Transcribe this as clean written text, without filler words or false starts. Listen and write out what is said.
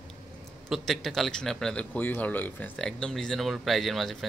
প্রত্যেকটা কালেকশনে আপনাদের খুবই ভালো লাগে ফ্রেন্ডস, একদম রিজনেবল প্রাইজের মাঝে ফ্রেন্ডস।